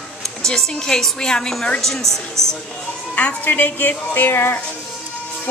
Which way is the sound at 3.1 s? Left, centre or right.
Left.